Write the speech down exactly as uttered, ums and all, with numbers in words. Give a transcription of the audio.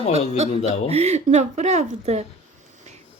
Wyglądało. Naprawdę.